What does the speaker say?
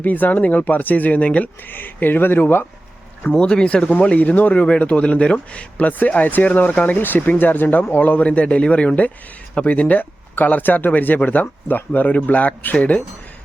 പീസാണ് നിങ്ങൾ പർച്ചേസ് ചെയ്യുന്നതെങ്കിൽ 70 രൂപ. മൂന്ന് പീസ് എടുക്കുമ്പോൾ 200 രൂപയുടെ തോതിലും തരും. പ്ലസ് അയച്ചു തരുന്നവർക്കാണെങ്കിൽ ഷിപ്പിംഗ് ചാർജ് ഉണ്ടാവും. All over India delivery ഉണ്ട്. അപ്പോൾ ഇതിന്റെ കളർ ചാർട്ട് പരിചയപ്പെടുത്താം. ഇതാ വേറൊരു ബ്ലാക്ക് ഷെയ്ഡ്.